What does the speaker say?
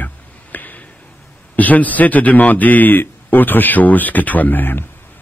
Je ne sais te demander autre chose que toi-même.